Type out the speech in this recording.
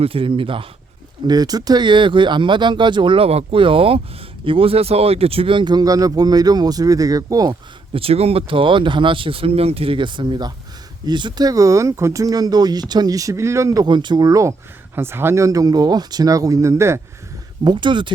드립니다. 네, 주택의 거의 앞마당까지 올라왔고요. 이곳에서 이렇게 주변 경관을 보면 이런 모습이 되겠고, 지금부터 하나씩 설명드리겠습니다. 이 주택은 건축연도 2021년도 건축물로 한 4년 정도 지나고 있는데 목조주택.